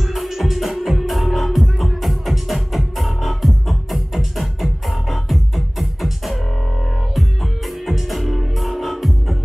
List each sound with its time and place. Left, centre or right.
0.0 s music: centre
7.8 s music: centre